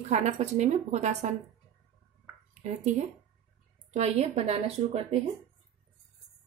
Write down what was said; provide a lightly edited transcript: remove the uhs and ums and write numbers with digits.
खाना पचने में बहुत आसान रहती है। तो आइए बनाना शुरू करते हैं।